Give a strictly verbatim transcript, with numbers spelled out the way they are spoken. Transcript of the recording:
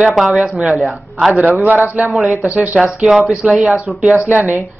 पाहावयास मिळाल्या. आज रविवार असल्यामुळे तसेच शासकीय ऑफिसलाही आज सुट्टी असल्याने.